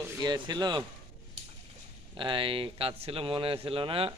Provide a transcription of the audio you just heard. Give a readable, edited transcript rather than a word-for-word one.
ইয়ে ছিল, এই কাজ ছিল, মনে ছিল না।